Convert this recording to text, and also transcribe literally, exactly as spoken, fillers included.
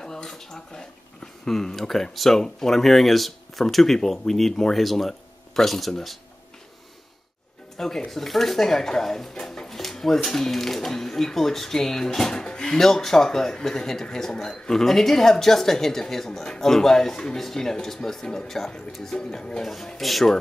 Well with the chocolate. Hmm, okay, so what I'm hearing is from two people, we need more hazelnut presence in this. Okay, so the first thing I tried was the, the Equal Exchange milk chocolate with a hint of hazelnut. Mm-hmm. And it did have just a hint of hazelnut. Otherwise, it was, you know, just mostly milk chocolate, which is, you know, really not my favorite. Sure.